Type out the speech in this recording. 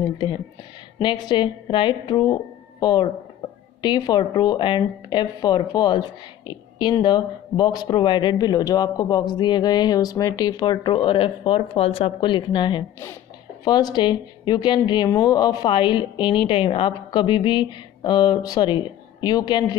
मिलते हैं। नेक्स्ट है write true for T for true and F for false in the box provided below. जो आपको box दिए गए हैं उसमें T for true और F for false आपको लिखना है। फर्स्ट है you can remove a file any time. आप कभी भी, sorry, you can.